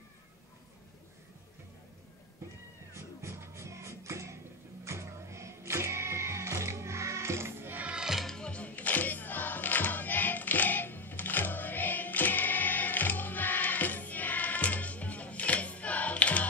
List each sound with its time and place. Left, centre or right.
2.9 s music: right
7.8 s music: centre
8.3 s music: centre